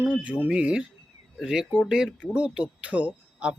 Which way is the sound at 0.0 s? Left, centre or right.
Right.